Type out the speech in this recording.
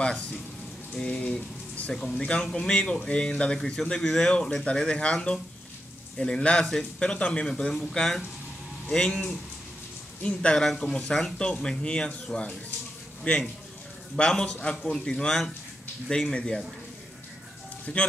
Fácil. Se comunican conmigo. En la descripción del video les estaré dejando el enlace, pero también me pueden buscar en Instagram como Santo Mejía Suárez. Bien, vamos a continuar de inmediato. Señores,